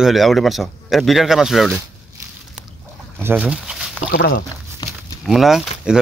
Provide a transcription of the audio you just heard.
ଧରିଲେ ଆଉ ଗୋଟେ ମାଛ। ଏ ବିରାଟ ମାଛଟା ଗୋଟେ। ଆସ ଆସ। କପଡ଼ା। ମୁନା।